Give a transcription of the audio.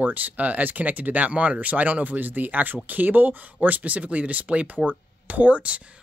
As connected to that monitor. So I don't know if it was the actual cable or specifically the DisplayPort port.